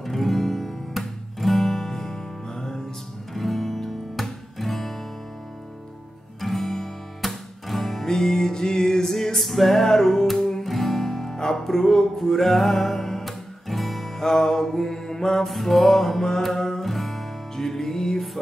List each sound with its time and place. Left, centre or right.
0.0 s guitar: centre
3.3 s music: centre
6.4 s guitar: centre
7.2 s music: centre